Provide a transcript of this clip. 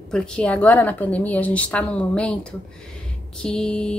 Porque agora na pandemia a gente está num momento que